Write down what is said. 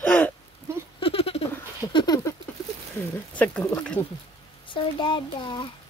Segukan. Sudah dah.